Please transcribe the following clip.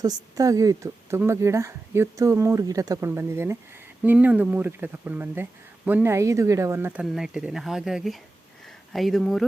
ಸುಸ್ತಾಗಿ ಹೋಯಿತು ತುಂಬ ಗಿಡ. ಇವತ್ತು 3 ಗಿಡ ತಗೊಂಡು ಬಂದಿದ್ದೇನೆ. ನಿನ್ನೆ ಒಂದು 3 ಗಿಡ ತಗೊಂಡು ಬಂದೆ. ಮೊನ್ನೆ 5 ಗಿಡವನ್ನು ತಂದು ನೆಟ್ಟಿದ್ದೇನೆ. ಹಾಗಾಗಿ 5 3.